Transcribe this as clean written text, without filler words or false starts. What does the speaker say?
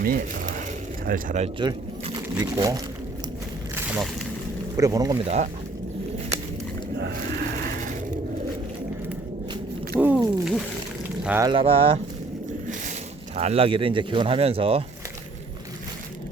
잘 자랄 줄 믿고 한번 뿌려보는 겁니다. 잘 나라. 잘 나기를 이제 기원하면서.